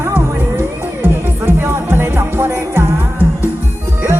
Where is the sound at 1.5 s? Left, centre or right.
Right.